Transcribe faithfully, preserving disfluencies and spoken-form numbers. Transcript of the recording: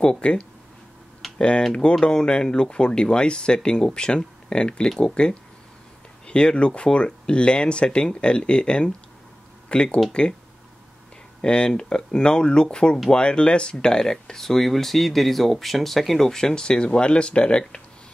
OK, and go down and look for device setting option and click OK. Here look for LAN setting, L A N, click OK, and now look for wireless direct. So you will see there is an option, second option says wireless direct.